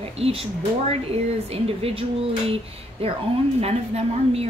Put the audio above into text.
Each board is individually their own. None of them are mirrored.